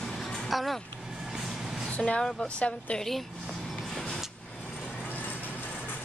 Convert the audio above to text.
I don't know. So now we're about 7:30.